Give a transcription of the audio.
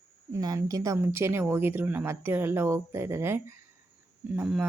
ನನಗಿಂತ ಮುಂಚೆಯೇ ಹೋಗಿದ್ರು, ನಮ್ಮ ಅತ್ತೆಯವರೆಲ್ಲ ಹೋಗ್ತಾಯಿದ್ದಾರೆ. ನಮ್ಮ.